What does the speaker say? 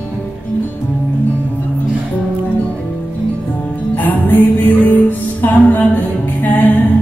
I may be loose, I'm not a can.